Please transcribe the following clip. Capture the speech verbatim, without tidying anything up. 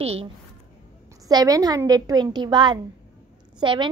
Seven hundred twenty one, seven.